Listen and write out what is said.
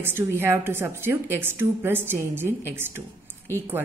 X2 we have to substitute x2 plus change in x2 equal.